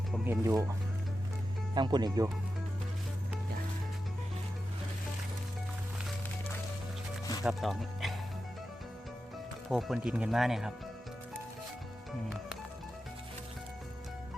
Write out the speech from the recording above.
ผมเห็นอยู่ ทางปุ่นอีกอยู่ นี่ครับดอกนี้ โผล่พ้นดินขึ้นมาเนี่ยครับ